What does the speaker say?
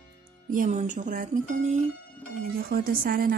یه منچوق رد می‌کنیم. ببینید یه خورده سر.